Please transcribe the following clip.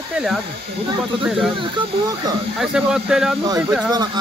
Telhado. Tudo bota telhado. Acabou, cara. Aí você bota telhado, não tem terraço.